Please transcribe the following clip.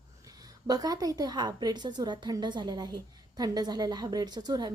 बघा आता इथे हा ब्रेडचा चुरा थंड झालेला आहे. थंड झालेला हा ब्रेडचा चुरा.